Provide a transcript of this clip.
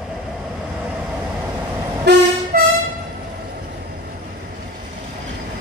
(no speech)